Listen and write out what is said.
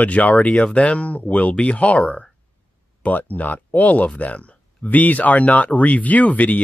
Majority of them will be horror, but not all of them. These are not review videos.